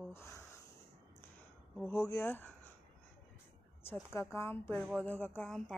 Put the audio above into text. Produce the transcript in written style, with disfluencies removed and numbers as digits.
वो हो गया छत का काम, पेड़ पौधों का काम।